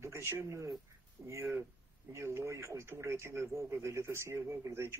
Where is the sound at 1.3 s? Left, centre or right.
Right.